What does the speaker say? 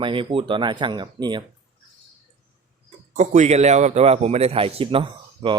ไม่พูดต่อหน้าช่างครับนี่ครับ ก็คุยกันแล้วครับแต่ว่าผมไม่ได้ถ่ายคลิปเนาะก็